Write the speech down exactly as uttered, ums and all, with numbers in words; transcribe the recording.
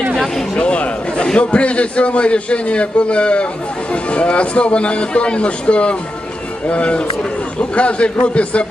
Ну, прежде всего, мое решение было э, основано на том, что э, в каждой группе событий.